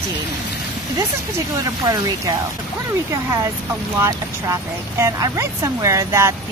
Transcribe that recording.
This is particular to Puerto Rico. Puerto Rico has a lot of traffic, and I read somewhere that